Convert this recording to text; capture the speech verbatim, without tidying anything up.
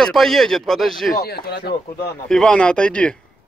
Сейчас поедет, подожди. Ивана, отойди.